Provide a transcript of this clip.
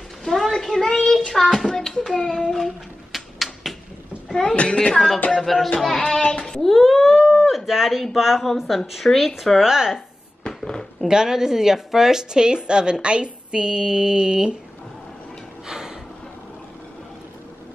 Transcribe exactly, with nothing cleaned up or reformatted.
Mama, can I eat chocolate today? Can I You need to come up with a better song. Woo! Daddy bought home some treats for us. Gunnar, this is your first taste of an icy.